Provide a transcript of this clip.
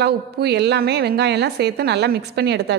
உப்பு எல்லாமே வெங்காயம் எல்லாம் சேர்த்து நல்லா மிக்ஸ் பண்ணி எடுத்தாச்சு.